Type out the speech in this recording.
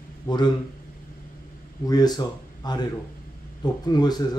물은 위에서 아래로, 높은 곳에서